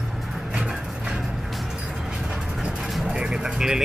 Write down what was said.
Oke, kita keliling.